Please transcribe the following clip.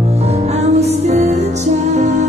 I was still a child.